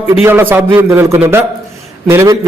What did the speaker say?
ഇടിയാനുള്ള സാധ്യതയും നിലനിൽക്കുന്നുണ്ട്. നിലവിൽ.